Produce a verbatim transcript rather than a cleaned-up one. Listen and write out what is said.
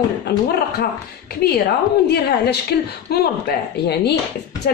نورقها كبيرة ونديرها على شكل مربع، يعني.